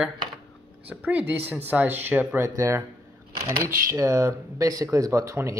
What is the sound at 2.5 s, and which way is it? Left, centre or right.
Speech, right.